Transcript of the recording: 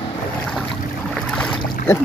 Yan.